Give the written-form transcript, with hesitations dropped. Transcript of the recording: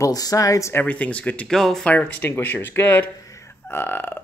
Both sides, everything's good to go. Fire extinguisher is good.